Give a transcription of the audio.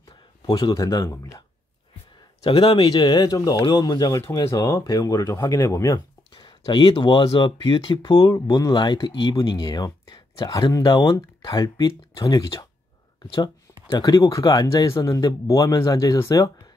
보셔도 된다는 겁니다. 자, 그 다음에 이제 좀 더 어려운 문장을 통해서 배운 거를 좀 확인해 보면, 자, it was a beautiful moonlight evening이에요. 자, 아름다운 달빛 저녁이죠. 그쵸? 자, 그리고 그가 앉아 있었는데 뭐 하면서 앉아 있었어요?